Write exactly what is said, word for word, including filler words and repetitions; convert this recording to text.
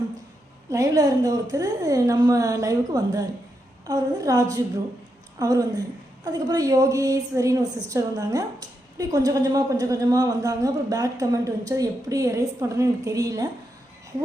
லைவில் இருந்த ஒருத்தர் நம்ம லைவுக்கு வந்தார். அவர் வந்து ராஜு ப்ரோ, அவர் வந்தார். அதுக்கப்புறம் யோகேஸ்வரின்னு ஒரு சிஸ்டர் வந்தாங்க. இப்படி கொஞ்சம் கொஞ்சமாக கொஞ்சம் கொஞ்சமாக வந்தாங்க. அப்புறம் பேட் கமெண்ட் வந்துச்சு. அது எப்படி எரேஸ் பண்ணுறதுன்னு எனக்கு தெரியல.